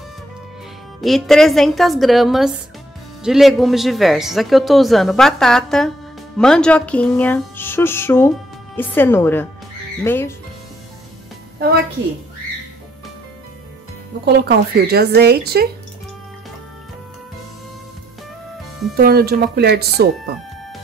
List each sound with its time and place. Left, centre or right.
1.0 s speech: centre
14.2 s speech: centre
18.9 s speech: centre